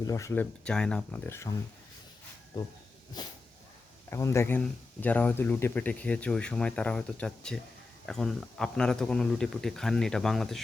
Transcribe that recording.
আসলে যায় না আপনাদের সঙ্গে। তো এখন দেখেন, যারা হয়তো লুটে পেটে খেয়েছে ওই সময়, তারা হয়তো চাচ্ছে এখন আপনারা তো কোনো লুটে পুটে খাননি, এটা বাংলাদেশ।